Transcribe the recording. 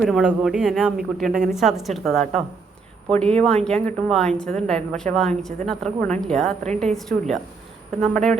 കുരുമുളക് പൊടി ഞാൻ അമ്മിക്കുട്ടി കൊണ്ട് ഇങ്ങനെ ചതച്ചെടുത്തതാട്ടോ. പൊടി വാങ്ങിക്കാൻ കിട്ടും, വാങ്ങിച്ചതുണ്ടായിരുന്നു. പക്ഷേ വാങ്ങിച്ചതിന് അത്ര ഗുണമില്ല, അത്രയും ടേസ്റ്റും ഇല്ല. അപ്പം നമ്മുടെ ഇവിടെ.